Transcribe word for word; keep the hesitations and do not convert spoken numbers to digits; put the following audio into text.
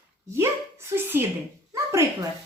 Є сусіди. Наприклад,